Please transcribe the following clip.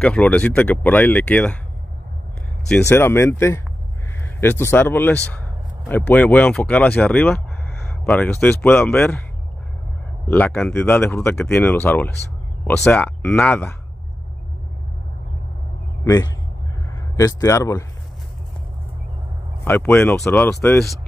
Florecita que por ahí le queda. Sinceramente, estos árboles, ahí voy a enfocar hacia arriba para que ustedes puedan ver la cantidad de fruta que tienen los árboles. O sea, nada. Miren, este árbol. Ahí pueden observar ustedes.